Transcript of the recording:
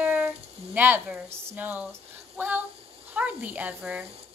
Never snows. Well, hardly ever.